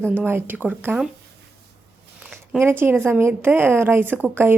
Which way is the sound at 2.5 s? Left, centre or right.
Right.